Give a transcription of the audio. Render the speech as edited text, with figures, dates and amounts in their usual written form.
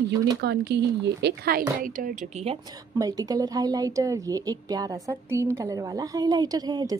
Unicorn की ही ये एक हाइलाइटर जो कि है multi colour highlighter. ये एक प्यारा सा 3 कलर वाला हाइलाइटर है।